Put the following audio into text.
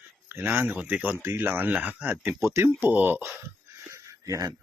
Kailangan konti-konti lang ang lakad. Timpo-timpo. Yan.